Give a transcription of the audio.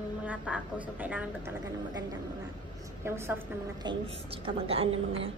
Mga paa ko. So, kailangan ko talaga ng magandang mga, yung soft na mga things, tsaka magaan na mga.